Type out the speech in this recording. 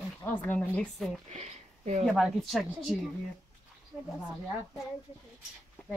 Az lenne még szép. Jó. Kiabálok itt segítségért. Várjál.